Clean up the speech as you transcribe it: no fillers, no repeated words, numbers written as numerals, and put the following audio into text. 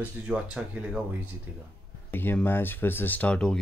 इसलिए जो अच्छा खेलेगा वही जीतेगा। देखिए मैच फिर से स्टार्ट हो गया।